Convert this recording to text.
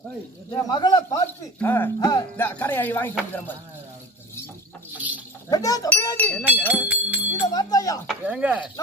என் மகளை பார்த்து கரையாயி வாங்கி சொல்லிக்கிறேன் பாரு. என்னங்க இத வார்த்தையா? ஏங்க?